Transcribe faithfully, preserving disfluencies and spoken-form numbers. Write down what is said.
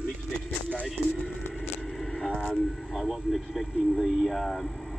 Mixed expectations. Um, I wasn't expecting the uh,